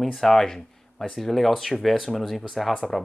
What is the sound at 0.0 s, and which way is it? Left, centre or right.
Speech, centre.